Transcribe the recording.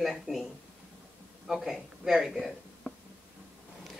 Left knee. Okay, very good.